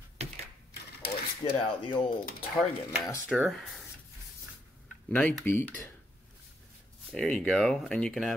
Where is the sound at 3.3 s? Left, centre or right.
Centre.